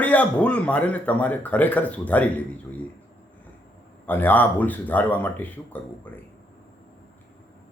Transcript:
આ ભૂલ મારે ને તમારે ખરેખર સુધારી લેવી જોઈએ. અને આ ભૂલ સુધારવા માટે શું કરવું પડે?